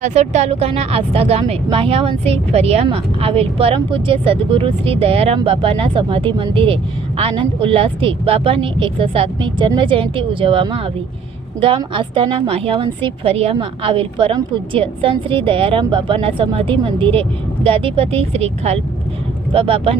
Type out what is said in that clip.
હાંસોટ તાલુકાના આસ્તા ગામે માહ્યાવંશી ફરિયામાં આવેલ પરમ પૂજ્ય સદગુરુ શ્રી દયારામ બાપાના સમાધિ મંદિરે આનંદ ઉલ્લાસથી બાપાની 107મી જન્મજયંતિ ઉજવવામાં આવી. ગામ આસ્તાના માહ્યાવંશી ફરિયામાં આવેલ પરમ પૂજ્ય સંત શ્રી દયારામ બાપાના સમાધિ મંદિરે ગાદીપતિ શ્રી ખાલ બાપાના.